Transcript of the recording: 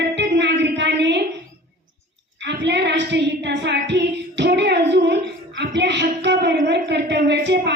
प्रत्येक नागरिकाने आपल्या राष्ट्रहितासाठी थोडे अजून आपल्या हक्काबरोबर कर्तव्याचे.